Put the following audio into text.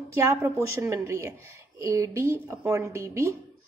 क्या प्रोपोर्शन बन रही है, AD upon DB।